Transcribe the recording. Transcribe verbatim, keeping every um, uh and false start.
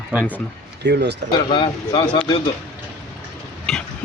Thanks. టీవీలో వస్తారు.